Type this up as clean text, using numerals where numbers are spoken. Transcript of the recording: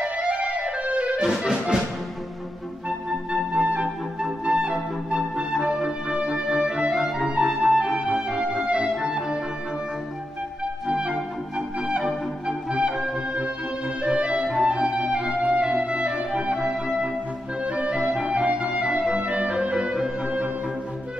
(no speech)